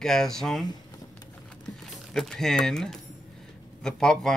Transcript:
Gasm, the pin, the pop vinyl.